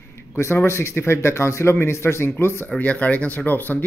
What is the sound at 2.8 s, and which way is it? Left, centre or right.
Speech, left.